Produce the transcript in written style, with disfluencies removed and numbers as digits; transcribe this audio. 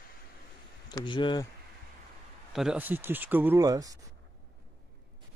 Takže tady asi těžko budu lézt.